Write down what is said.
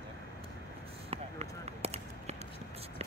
Your turn.